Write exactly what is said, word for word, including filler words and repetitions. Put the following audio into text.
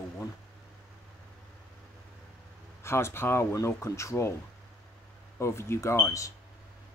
One has power nor control over you guys.